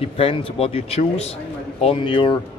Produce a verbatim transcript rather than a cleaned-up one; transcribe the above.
Depends what you choose on your.